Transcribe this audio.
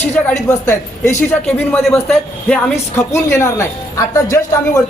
एसीच्या गाडीत बसतायत, एसीच्या केबिनमध्ये बसतायत, हे आम्ही खपवून घेणार नाही. आता जस्ट आम्ही वरती.